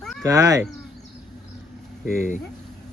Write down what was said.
काय हे.